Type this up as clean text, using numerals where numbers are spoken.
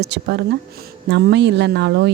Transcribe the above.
யோசிச்சு பாருங்கள். நம்ம இல்லைனாலும்.